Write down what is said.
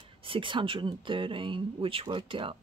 613, which worked out.